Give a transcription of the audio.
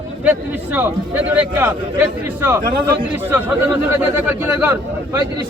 3300, 33 টাকা, 3300, 3400, 17 একবার কিলো কর 35।